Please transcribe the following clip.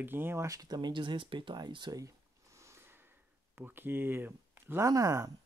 Eu acho que também diz respeito a isso aí. Porque lá na